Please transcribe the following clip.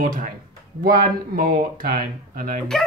More time. One more time, and I'm...